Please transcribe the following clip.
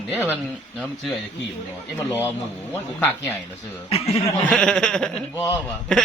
เด้มันเนาะ มันซื้อไอศกรีมเนาะ เอ๊ะ มันรอหมู่ โอ้ย กูคักใหญ่ละเสือ บ่ว่ะ